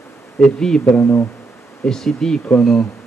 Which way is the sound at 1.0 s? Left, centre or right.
Left.